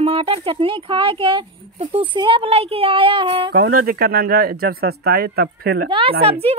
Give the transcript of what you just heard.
टमाटर चटनी खाए के, तो तू सेब लेके आया है। कौनो दिक्कत ना, जब सस्ता आई तब फिर जा सब्जी।